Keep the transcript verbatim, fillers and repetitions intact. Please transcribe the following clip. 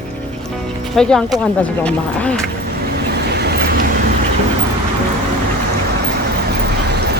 베개 안고 간다, 지금 엄마가. 아.